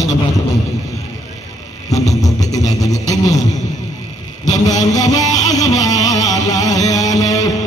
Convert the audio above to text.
Ba ta ɗauki wannan dambe ina gani anya. Dambe gaba a gaba Allah ya lau.